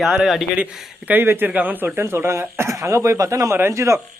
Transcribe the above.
யார் அடிக்கடி கை வச்சிருக்காங்கன்னு சொல்லிட்டுன்னு சொல்கிறாங்க. அங்கே போய் பார்த்தா நம்ம ரஞ்சிதம்.